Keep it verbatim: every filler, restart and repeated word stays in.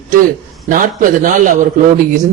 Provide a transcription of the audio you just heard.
நாற்பது நாள் அவர்களோடு இருந்து.